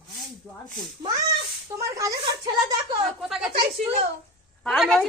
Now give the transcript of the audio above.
মা, তোমার গাঁজাখোর ছেলে দেখো কোথায় গেছিলিস ছিল? আমি ওই।